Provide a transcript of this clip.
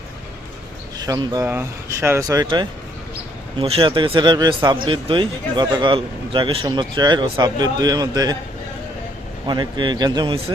সন্ধ্যা 6:30টায় গোসাইয়া থেকে ছেড়ে আসবে সাব্বির 2। গতকাল জাগির সম্রাট 4 ও সাব্বির 2-এর মধ্যে অনেক গ্যাঞ্জাম হয়েছে।